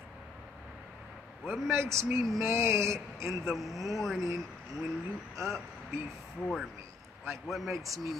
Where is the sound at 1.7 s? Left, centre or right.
Right.